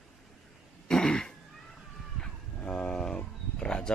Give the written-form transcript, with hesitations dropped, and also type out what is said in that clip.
राजा.